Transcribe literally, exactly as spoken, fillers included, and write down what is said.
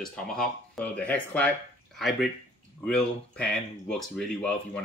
This tomahawk. So the HexClad hybrid grill pan works really well if you want.